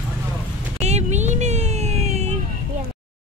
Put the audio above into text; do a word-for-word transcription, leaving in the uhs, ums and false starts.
ஏ மீனு.